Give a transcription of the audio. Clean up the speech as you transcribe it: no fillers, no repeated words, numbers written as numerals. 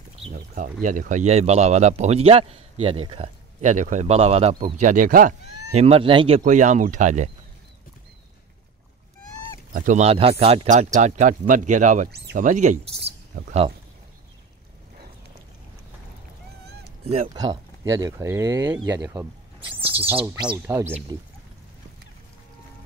लो खाओ। ये देखो, ये बड़ा वाला पहुंच गया। ये देखा, ये देखो, ये बड़ा वाला पहुंचा, देखा। हिम्मत नहीं कि कोई आम उठा ले। और तुम आधा काट काट काट काट मत गिरावत, समझ गई? अब खाओ, ले खाओ। ये देखो, ये देखो, उठाओ उठाओ उठाओ जल्दी।